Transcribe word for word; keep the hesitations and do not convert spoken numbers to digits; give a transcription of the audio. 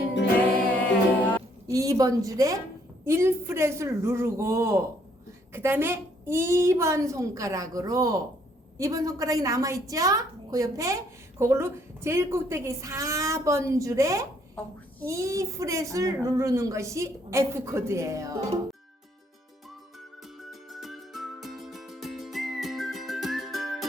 네. 이 번 줄에 일 프렛을 누르고 그 다음에 이 번 손가락으로 이 번 손가락이 남아있죠? 그 옆에 그걸로 제일 꼭대기 사 번 줄에 이 프렛을 누르는 것이 F 코드예요.